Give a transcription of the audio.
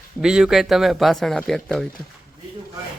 બીજું કંઈ તમે ભાષણ આપી શકતા હોય તો. બીજું કઈ.